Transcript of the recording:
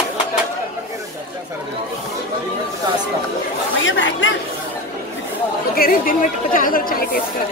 भैया बैठना। तो कह रहे दिन में 50 और चाय टेस्ट कर।